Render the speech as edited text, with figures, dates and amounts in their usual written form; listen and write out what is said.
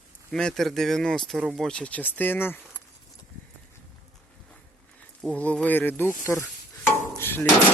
1,90 м робоча частина. Угловий редуктор, шліци.